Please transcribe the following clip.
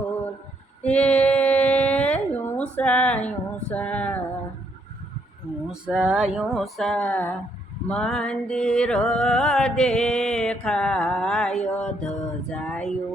એ ઊંસા ઊંસા ઊંસા ઊંસા મંદિર દેખાય, ધજાયું.